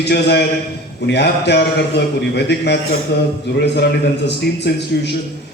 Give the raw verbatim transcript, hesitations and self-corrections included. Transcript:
Teachers आहेत, कोणी app तयार करतं, कोणी वैदिक मॅथ करतं. जुरळे सरांनी त्यांचं स्टीमचं इन्स्टिट्यूशन.